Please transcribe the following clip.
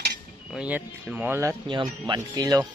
Mới nhét mỏ lết nhôm bành kilo.